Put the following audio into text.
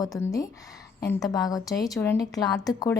పోతుంది. ఎంత బాగా వచ్చాయి చూడండి. క్లాత్ కూడా.